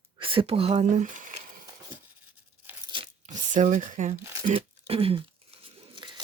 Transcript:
Все погане, все лихе.